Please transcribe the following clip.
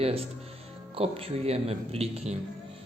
Jest. Kopiujemy pliki.